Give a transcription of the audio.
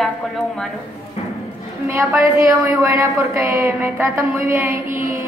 Con los humanos. Me ha parecido muy buena porque me tratan muy bien y